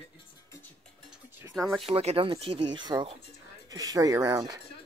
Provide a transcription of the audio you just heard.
There's not much to look at on the TV, so just show you around.